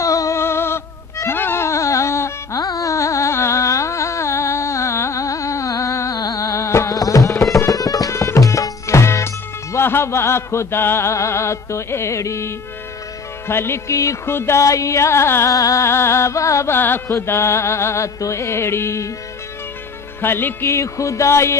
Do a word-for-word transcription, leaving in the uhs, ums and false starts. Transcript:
वाह वाह खुदा तो एड़ी खलकी खुदाइया, वाह वाह खुदा तो एड़ी खलकी खुदाई।